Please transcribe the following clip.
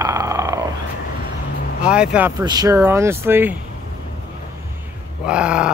I thought for sure, honestly. Wow.